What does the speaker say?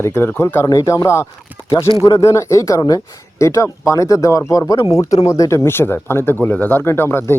নারিকেলের খোল, কারণ এইটা আমরা ক্যাশিং করে দেয় না এই কারণে, এটা পানিতে দেওয়ার পর পরে মুহূর্তের মধ্যে এটা মিশে যায়, পানিতে গলে যায়, যার কারণে এটা আমরা দেই।